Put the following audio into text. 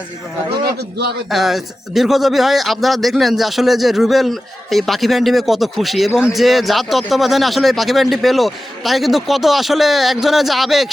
দীর্ঘজীবী হয়। আপনারা দেখলেন যে আসলে যে রুবেল এই পাখি ভ্যানটি পেয়ে কত খুশি, এবং যে যার তত্ত্বাবধানে আসলে এই পাখি ভ্যানটি পেলো তাকে কিন্তু কত আসলে একজনের যে আবেগ।